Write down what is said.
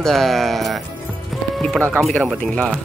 இந்த இப்போ நான் காமிக்கிறேன் பார்த்தீங்களா,